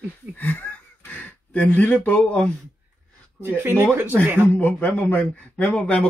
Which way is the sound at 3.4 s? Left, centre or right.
Right.